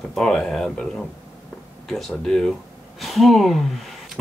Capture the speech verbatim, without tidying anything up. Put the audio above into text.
I thought I had, but I don't guess I do.